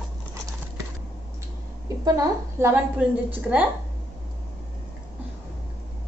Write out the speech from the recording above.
இப்போ நான் லெமன் புழிஞ்சு வச்சுக்கிறேன்.